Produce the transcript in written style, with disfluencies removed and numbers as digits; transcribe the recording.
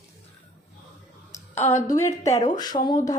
2-এর 13 সমধাতু।